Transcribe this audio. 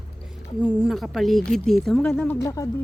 Yung nakapaligid dito. Maganda maglakad dito.